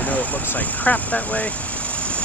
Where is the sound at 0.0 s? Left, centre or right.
Left.